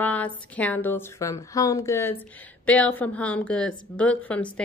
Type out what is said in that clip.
Ross, candles from HomeGoods, bell from HomeGoods, book from